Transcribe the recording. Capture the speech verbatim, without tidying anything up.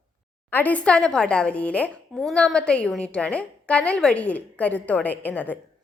അടിസ്ഥാന പാഠാവലിയിലെ മൂന്നാമത്തെ യൂണിറ്റാണ് കനൽ വഴിയിൽ കരുത്തോടെ എന്നത്.